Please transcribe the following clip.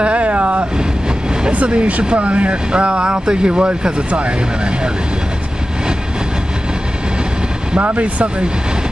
Hey, it's something you should put on here. Well, I don't think you would because it's not even a hair yet. Might be something.